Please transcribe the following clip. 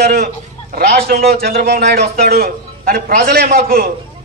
రాష్ట్రంలో చంద్రబాబు నాయుడు వస్తాడు అని ప్రజలే మాకు.